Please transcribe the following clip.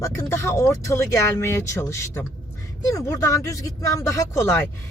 Bakın daha ortalı gelmeye çalıştım. Değil mi? Buradan düz gitmem daha kolay.